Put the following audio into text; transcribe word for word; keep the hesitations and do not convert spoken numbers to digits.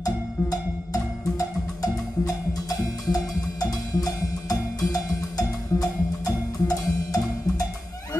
(no speech)